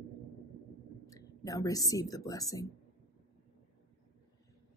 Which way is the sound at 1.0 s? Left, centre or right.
Centre.